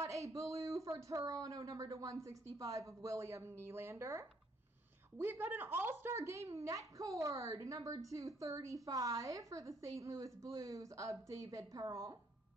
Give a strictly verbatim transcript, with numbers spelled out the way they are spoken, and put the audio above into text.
A blue for Toronto, number to one sixty-five of William Nylander. We've got an All-Star Game net cord, number two thirty-five for the Saint Louis Blues of David Perron.